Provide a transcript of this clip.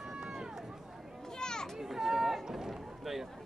Not yet.